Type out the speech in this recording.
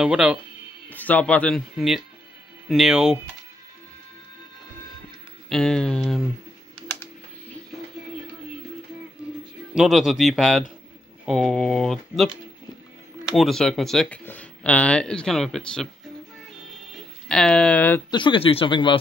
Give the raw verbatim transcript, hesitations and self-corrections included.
What else? Start button, nil. Um, not the D-pad or the or the circle stick. Uh, it's kind of a bit. Uh, the trigger do something about.